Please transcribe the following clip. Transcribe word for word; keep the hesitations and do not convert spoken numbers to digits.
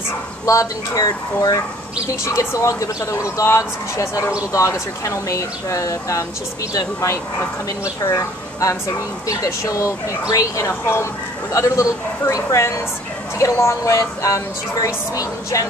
Loved and cared for. We think she gets along good with other little dogs because she has another little dog as her kennel mate, uh, um, Chispita, who might have come in with her. Um, so we think that she'll be great in a home with other little furry friends to get along with. Um, she's very sweet and gentle.